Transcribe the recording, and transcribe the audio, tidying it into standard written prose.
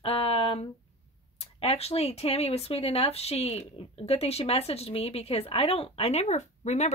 Actually, Tammy was sweet enough. Good thing she messaged me because I never remember.